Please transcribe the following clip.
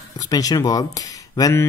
Expansion valve, when